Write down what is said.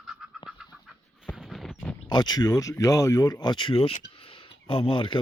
Açıyor, yağıyor, açıyor. Ama arkadaşlar.